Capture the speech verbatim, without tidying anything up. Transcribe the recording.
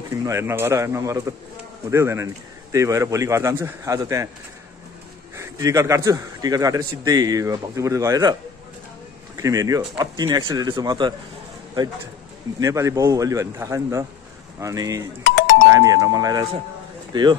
Film नहेर्न गर नगर त हुँदै हुँदैन नि। त्यही भएर भोलि घर जान्छु। आज त्यहाँ टिकट काट्छु, टिकट काटेर सिधै भक्तपुर गएर फिल्म हेर्ने हो। अति नै एक्साइटेड छु म त। है, नेपाली बाहुबली भन्ने थाहा नि त, अनि दामी हेर्न मन लागिरहेछ। त्यही हो।